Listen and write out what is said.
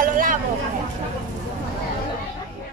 Labo.